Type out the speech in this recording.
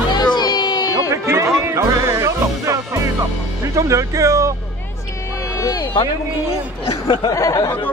옆에 길 좀 열게요. 마늘공주님.